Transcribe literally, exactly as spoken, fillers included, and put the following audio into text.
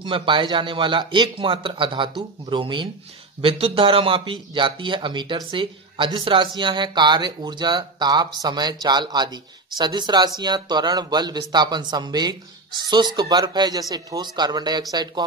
में पाए जाने वाला एकमात्र अधातु ब्रोमीन। विद्युत धारा मापी जाती है अमीटर से। अदिश राशियां हैं कार्य, ऊर्जा, ताप, समय, चाल आदि। सदिश राशियां त्वरण, बल, विस्थापन, संवेग। शुष्क बर्फ है जैसे ठोस कार्बन डाइऑक्साइड को।